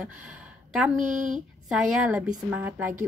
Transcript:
Saya lebih semangat lagi.